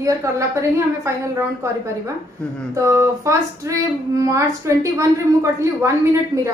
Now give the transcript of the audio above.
Clear କଲା ପରେ ହିଁ ଆମେ ଫାଇନାଲ ରାଉଣ୍ଡ କରିପାରିବା। ତ ଫାର୍ଷ୍ଟରେ ମାର୍ଚ୍ଚ 21ରେ ମୁଁ କରିଥିଲି 1 ମିନିଟ୍।